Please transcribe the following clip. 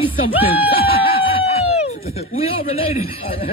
Something. We are related.